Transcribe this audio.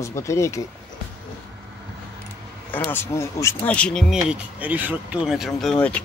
С батарейкой. Раз мы уж начали мерить рефрактометром, давайте